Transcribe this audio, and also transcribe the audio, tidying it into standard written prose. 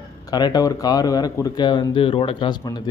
கரெக்டாக ஒரு கார் வேறு குறுக்க வந்து ரோடை கிராஸ் பண்ணுது.